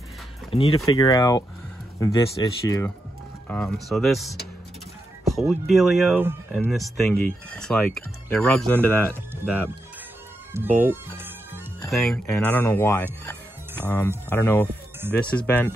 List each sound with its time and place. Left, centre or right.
0.5 s speech: centre
10.8 s speech: centre